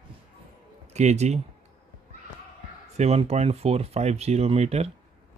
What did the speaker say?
kg, 7.450 meter.